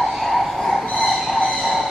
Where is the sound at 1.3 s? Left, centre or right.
Left.